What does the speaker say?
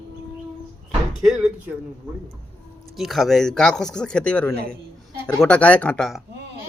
খেয়ে নিলে কিছু হবে না, বলি। কি খাবে? গা খসখসে খেতেই পারবে নাকি? আর গোটা গায়ে কাঁটা।